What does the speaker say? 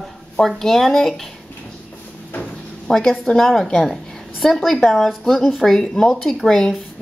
Organic, well, I guess they're not organic. Simply balanced, gluten-free, multi-grain.